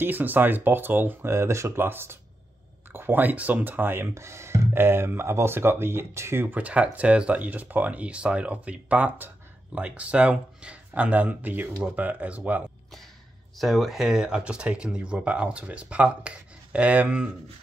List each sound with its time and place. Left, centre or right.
0.0 s speech: right
1.3 s speech: right
1.8 s speech: right
4.1 s speech: right
6.4 s speech: right
7.4 s speech: right
13.6 s speech: centre; by 17.2 s right